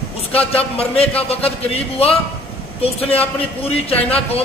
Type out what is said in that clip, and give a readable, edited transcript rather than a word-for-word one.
उसका जब मरने का वक्त करीब हुआ तो उसने अपनी पूरी चाइना कौम।